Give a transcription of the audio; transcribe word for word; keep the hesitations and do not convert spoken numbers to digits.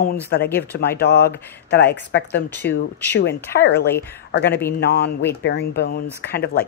Bones that I give to my dog that I expect them to chew entirely are gonna be non-weight bearing bones, kind of like